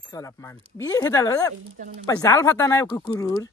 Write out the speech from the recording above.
অলপমান বিয়ে খেদাল জাল ফাটা নাই কুকুৰৰ।